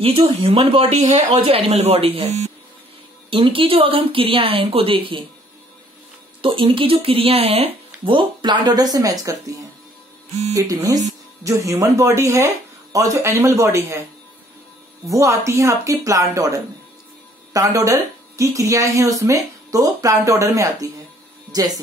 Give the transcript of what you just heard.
ये जो human body है और जो एनिमल बॉडी है, इनकी जो अगर हम क्रियाएं हैं इनको देखें तो इनकी जो क्रियाएं हैं वो प्लांट ऑर्डर से मैच करती हैं। It means जो ह्यूमन बॉडी है और जो एनिमल बॉडी है वो आती है आपके प्लांट ऑर्डर में। प्लांट ऑर्डर की क्रियाएं हैं उसमें, तो प्लांट ऑर्डर में आती है। जैसे।